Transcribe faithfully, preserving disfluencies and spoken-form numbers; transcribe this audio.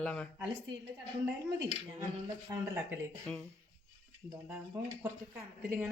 അല്ല, സ്റ്റീലിന്റെ ചട്ടി ഉണ്ടായാലും മതി. ഞാൻ അതുകൊണ്ട് അതുകൊണ്ടല്ലാക്കല്ലേ. ഇതുകൊണ്ടാകുമ്പോൾ കുറച്ച് കനത്തിലിങ്ങനെ.